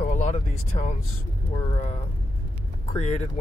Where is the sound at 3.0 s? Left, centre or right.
Left.